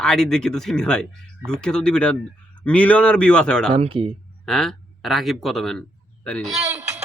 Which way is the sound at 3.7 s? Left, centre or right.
Right.